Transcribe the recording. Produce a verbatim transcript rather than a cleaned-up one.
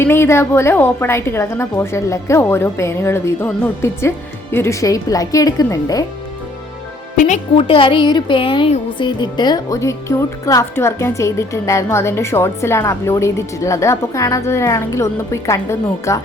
പിന്നെ ഇതേപോലെ ഓപ്പൺ ആയിട്ട് കിടക്കുന്ന പോർഷനിലൊക്കെ ഓരോ പേനകൾ വീതം ഒന്ന് ഒട്ടിച്ച് ഈ ഒരു ഷേപ്പിലാക്കി എടുക്കുന്നുണ്ട്. പിന്നെ കൂട്ടുകാരെ, ഈ ഒരു പേന യൂസ് ചെയ്തിട്ട് ഒരു cute craft work ഞാൻ ചെയ്തിട്ടുണ്ടായിരുന്നു. അതിന്റെ ഷോർട്സിലാണ് അപ്ലോഡ് ചെയ്തിട്ടുള്ളത്. അപ്പോൾ കാണാത്തവരാണെങ്കിൽ ഒന്ന് പോയി കണ്ടു നോക്കുക.